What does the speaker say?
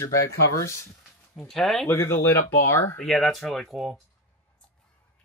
Your bed covers. Okay. Look at the lit up bar. Yeah, that's really cool.